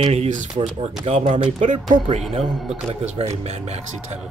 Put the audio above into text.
He uses for his Orc and Goblin army, but appropriate, you know, looking like this very Mad Maxy type of